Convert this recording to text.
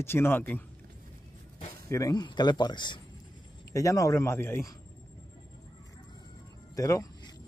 Chinos aquí. Miren, ¿qué les parece? Ella no abre más de ahí. Pero.